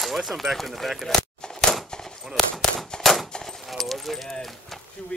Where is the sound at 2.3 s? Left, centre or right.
Centre.